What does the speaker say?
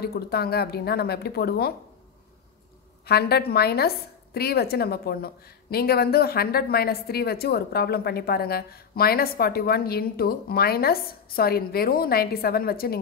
கொடுத்தாங்க அப்படின்னா நம்ம எப்படி போடுவோம்? 100 மைனஸ் 3 வச்சு நம்ம போடணும். நீங்கள் வந்து 100 மைனஸ் 3 வச்சு ஒரு ப்ராப்ளம் பண்ணி பாருங்கள். -41 இன்டூ மைனஸ், sorry, வெறும் 97 வச்சு நீங்கள்.